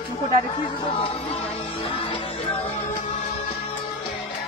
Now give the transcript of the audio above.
နခိၣ်တၢ်တချံဒိၣ်ဒိၣ်.